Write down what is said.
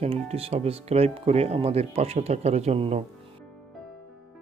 চ্যানেলটি সাবস্ক্রাইব করে আমাদের পাশে থাকার জন্য।